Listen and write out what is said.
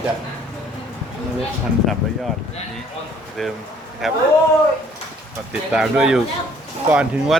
จาก นรก1,300 ยอดนี้เดิมครับ กดติดตามด้วยอยู่ก่อนถึงวัด